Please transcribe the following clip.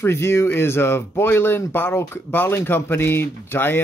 Review is of Boylan Bottling Company